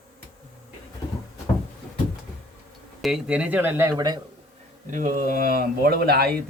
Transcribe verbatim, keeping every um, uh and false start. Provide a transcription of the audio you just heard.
തേനീച്ചകളെല്ലാം ഇവിടെ ഒരു ബോൾ പോലെ ആയി.